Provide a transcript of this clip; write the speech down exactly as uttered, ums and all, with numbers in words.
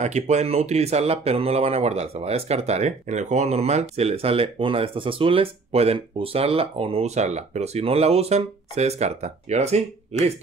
Aquí pueden no utilizarla, pero no la van a guardar, se va a descartar, ¿eh? En el juego normal, si les sale una de estas azules, pueden usarla o no usarla, pero si no la usan, se descarta. Y ahora sí, listo.